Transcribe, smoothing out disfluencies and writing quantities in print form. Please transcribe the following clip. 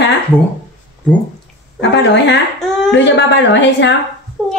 Hả? Bố. Bố. Ba ba đội hả? Đưa cho ba ba đội hay sao?